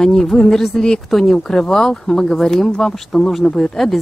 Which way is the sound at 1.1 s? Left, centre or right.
Centre.